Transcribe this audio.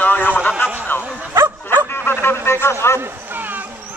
Ja, jongen, dat gaat snel. We zijn nu bij de BBB.